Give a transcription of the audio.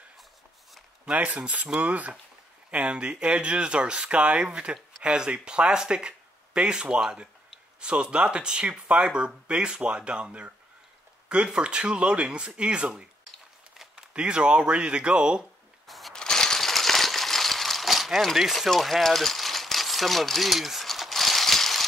Nice and smooth, and the edges are skived. Has a plastic base wad, so it's not the cheap fiber base wad down there. Good for two loadings easily. These are all ready to go. And they still had some of these.